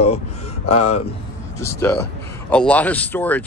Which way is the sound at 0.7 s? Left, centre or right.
Centre.